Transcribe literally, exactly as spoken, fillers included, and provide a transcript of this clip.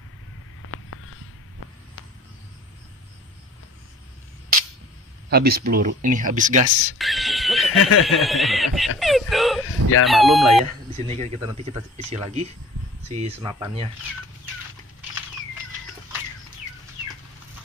Habis peluru, ini habis gas. Ya maklum lah ya, di sini kita nanti kita isi lagi si senapannya.